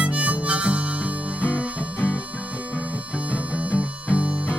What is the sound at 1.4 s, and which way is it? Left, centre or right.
Music, right.